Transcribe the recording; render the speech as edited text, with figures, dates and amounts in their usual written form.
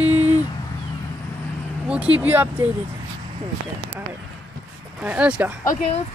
We'll keep you updated. Okay, all right. All right, let's go. Okay, let's go.